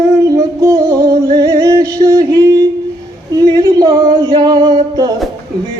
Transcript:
नको लेशही निर्माल्यात.